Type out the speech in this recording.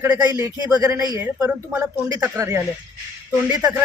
काही लेखी वगैरे नाही आहे, परंतु मला तोंडी तक्रारी आल्या. तोंडी तक्रार.